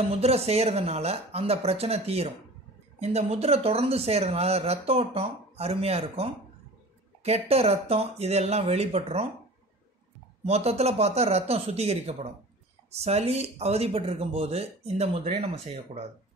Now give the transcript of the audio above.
முத்திரை செய்கிறதுனால அந்த பிரச்சனை தீரும். இந்த முத்திரை தொடர்ந்து செய்கிறதுனால ரத்த ஓட்டம் அருமையாக இருக்கும். கெட்ட ரத்தம் இதெல்லாம் வெளிப்பட்டுரும். மொத்தத்தில் பார்த்தா ரத்தம் சுத்திகரிக்கப்படும். சளி அவதிப்பட்டிருக்கும் போது இந்த முத்திரையை நம்ம செய்யக்கூடாது.